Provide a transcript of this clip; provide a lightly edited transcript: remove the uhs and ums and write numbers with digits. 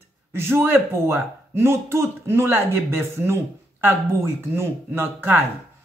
Jou repo a, nou tout nou lage bèf nou ak bourik nou nan kay.